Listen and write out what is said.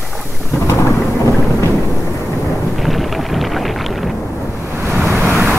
(no speech)